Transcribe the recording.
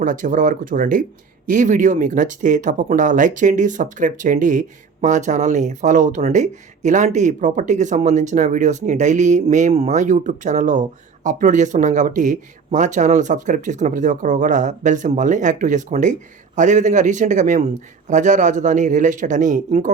చివరి వరకు చూడండి. ఈ వీడియో మీకు నచ్చితే తప్పకుండా లైక్ చేయండి, సబ్స్క్రైబ్ చేయండి, మా ఛానల్ని ఫాలో అవుతుండండి. ఇలాంటి ప్రాపర్టీకి సంబంధించిన వీడియోస్ని డైలీ మేము మా యూట్యూబ్ ఛానల్లో అప్లోడ్ చేస్తున్నాం కాబట్టి మా ఛానల్ సబ్స్క్రైబ్ చేసుకున్న ప్రతి ఒక్కరు కూడా బెల్ సింబల్ని యాక్టివ్ చేసుకోండి. అదేవిధంగా రీసెంట్గా మేము రజా రాజధాని రియల్ ఎస్టేట్ అని ఇంకో